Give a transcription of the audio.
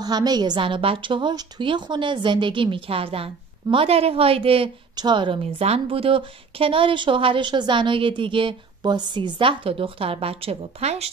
همه زن و بچه هاش توی خونه زندگی می‌کردن. مادر هایده چهارمین زن بود و کنار شوهرش و زنای دیگه با 13 تا دختر بچه و 5.